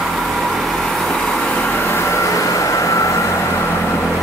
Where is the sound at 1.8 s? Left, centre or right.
Left.